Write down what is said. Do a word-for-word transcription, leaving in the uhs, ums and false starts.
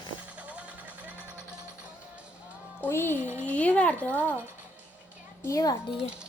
Uy, iyi verdi ha. İyi verdi, iyi.